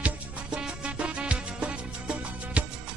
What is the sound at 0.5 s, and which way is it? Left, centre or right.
Music, centre.